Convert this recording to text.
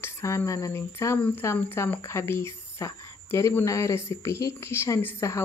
Sana na ni mtamu mtamu mtamu kabisa. Jaribu nawe resipi hii kisha nisahau.